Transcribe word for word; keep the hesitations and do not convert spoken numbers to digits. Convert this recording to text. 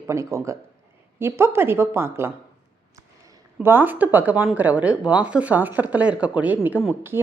பண்ணிக்கோங்க. இப்போ பதிவை பார்க்கலாம். வாஸ்து பகவான்கிறவர் வாஸ்து சாஸ்திரத்தில் இருக்கக்கூடிய மிக முக்கிய.